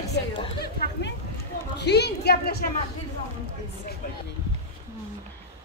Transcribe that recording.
Keyin gaplashaman telefon.